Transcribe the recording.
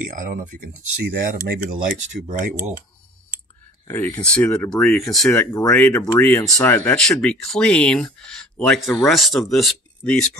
I don't know if you can see that, or maybe the light's too bright. Whoa. There you can see the debris. You can see that gray debris inside. That should be clean like the rest of these.